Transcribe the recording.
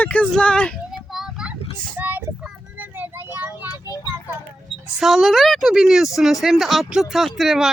Kızlar. Sallanarak mı biniyorsunuz? Hem de atlı tahterevalli.